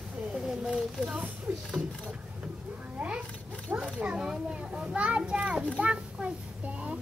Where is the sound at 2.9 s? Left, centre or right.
Right.